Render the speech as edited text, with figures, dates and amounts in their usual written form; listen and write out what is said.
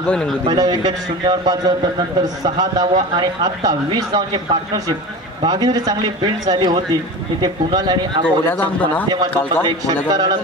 पहिला विकेट 0वर 5, त्यानंतर 6 धावा आणि आता 20 धावांची पार्टनरशिप, भागीदारी चांगली बिल्ड झाली होती इथे कुणाल आणि तो ओल्या सांगतो ना, कालचा? माध्यमातून एक षटकार आला.